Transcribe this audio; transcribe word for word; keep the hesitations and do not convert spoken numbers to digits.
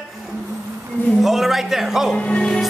Hold it right there. Hold.